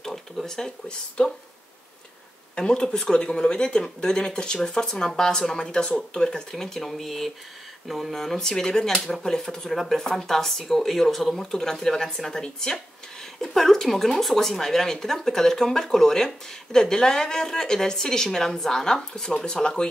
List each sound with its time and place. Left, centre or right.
0.0 s a sound: centre
0.8 s speech: left
2.5 s speech: left